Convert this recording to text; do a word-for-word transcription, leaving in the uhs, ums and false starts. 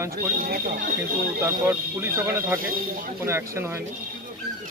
Lunch করি, কিন্তু তারপর পুলিশ ওখানে থাকে, কোনো অ্যাকশন হয়নি।